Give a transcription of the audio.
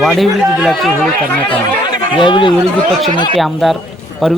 वाढीव वीज बिलाची होळी करण्यात आली. यावेळी विरोधी पक्षनेते आमदार.